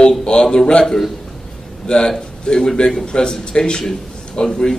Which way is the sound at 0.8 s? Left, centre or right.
Centre.